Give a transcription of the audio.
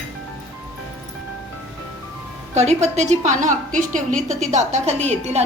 कढीपत्त्याची पानं अख्खीच ठेवली तर ती दाताखाली येतील.